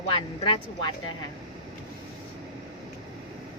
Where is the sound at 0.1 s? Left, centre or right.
Centre.